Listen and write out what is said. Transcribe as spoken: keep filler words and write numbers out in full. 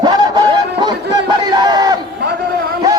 জনগণ বুঝতে পারি নাই।